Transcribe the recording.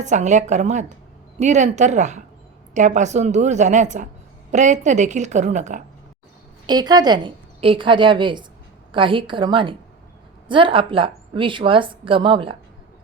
चांगल्या कर्मात निरंतर राहा, त्यापासून दूर जाण्याचा प्रयत्न देखील करू नका. एखाद्याने एखाद्या वेळेस काही कर्माने जर आपला विश्वास गमावला.